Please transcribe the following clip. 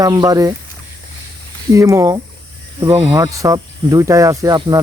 নাম্বারে ইমো এবং হোয়াটসঅ্যাপ দুইটাই আছে। আপনার।